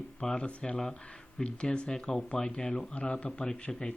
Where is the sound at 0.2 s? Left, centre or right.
Centre.